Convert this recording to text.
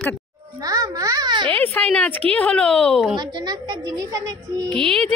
এই সাইনাজ, কি হলো? তোমার জন্য একটা জিনিস এনেছি। কি?